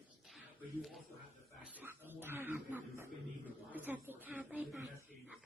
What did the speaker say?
But you also have the fact that someone who has been spending a lot of สวัสดีค่ะ บ๊ายบาย